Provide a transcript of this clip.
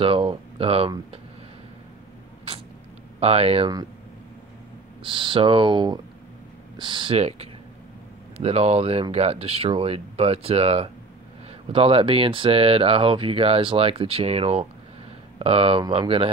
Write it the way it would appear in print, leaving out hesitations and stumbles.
So, I am so sick that all of them got destroyed. But with all that being said, I hope you guys like the channel. I'm going to